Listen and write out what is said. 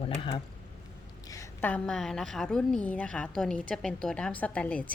นะคะ ตามมานะคะรุ่นนี้นะคะ ตัวนี้จะเป็นตัวด้ามสแตนเลส